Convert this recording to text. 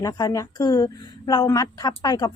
นะคะ เนี่ยคือเรามัดทับไปกับ